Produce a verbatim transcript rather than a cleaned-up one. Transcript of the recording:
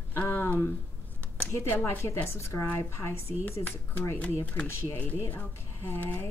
Um, hit that like, hit that subscribe, Pisces. It's greatly appreciated. Okay.